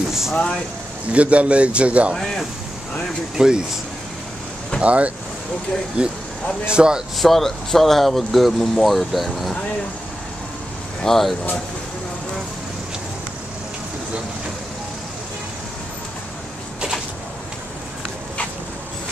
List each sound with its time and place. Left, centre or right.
0.1 s speech: centre
1.1 s a man's voice: right
2.1 s speech: centre
3.3 s speech: centre
4.8 s a man's voice: right
7.2 s speech: centre
11.1 s speech: centre